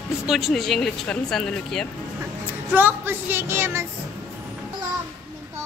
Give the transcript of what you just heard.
Біз точно жеңілетін шығармыз, Анелек, иә? Жоқ, біз жеңеміз.